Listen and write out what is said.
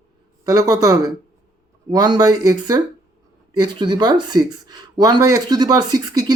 তাহলে কত হবে? ওয়ান বাই এক্সের x to the power six। One by x to the power সিক্সকে key?